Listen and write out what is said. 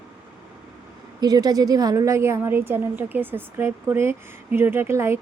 ভিডিওটা যদি ভালো লাগে আমার এই চ্যানেলটাকে সাবস্ক্রাইব করে ভিডিওটাকে লাইক।